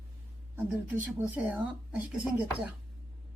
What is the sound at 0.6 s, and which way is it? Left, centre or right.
Speech, centre.